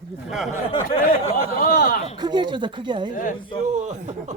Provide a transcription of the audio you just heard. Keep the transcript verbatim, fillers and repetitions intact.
크게 해줘다 크게. 귀여워.